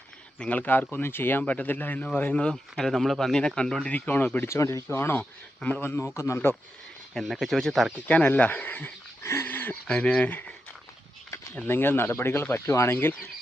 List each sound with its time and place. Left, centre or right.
0.3 s speech: left
2.3 s speech: centre
4.4 s speech: left
4.9 s speech: left
6.1 s speech: left
7.1 s speech: centre
8.0 s speech: centre
9.2 s a sound: left
9.5 s a sound: left
9.8 s speech: centre
11.7 s speech: left